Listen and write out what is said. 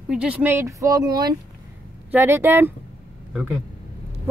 We just made vlog 1. Is that it, Dad? Okay.